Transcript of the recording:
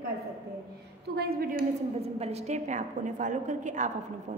कर सकते हैं। तो गाइस, वीडियो में simple simple step है, आपको उन्हें फॉलो करके आप अपने फ़ोन।